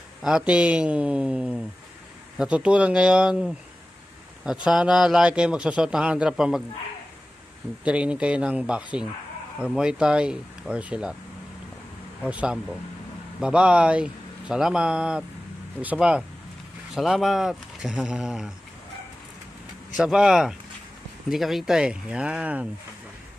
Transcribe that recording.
Ating natutunan ngayon. At sana lagi kayo magsusot ng hand wrap pa mag-training kayo ng boxing or Muay Thai or Silat or Sambo. Bye-bye! Salamat! Isa pa. Salamat! Isa pa. Hindi ka kita eh. Yan.